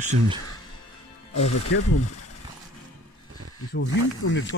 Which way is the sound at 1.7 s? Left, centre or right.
Left.